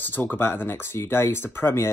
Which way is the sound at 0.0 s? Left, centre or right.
Left.